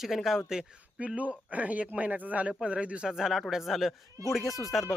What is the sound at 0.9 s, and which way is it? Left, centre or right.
Speech, right.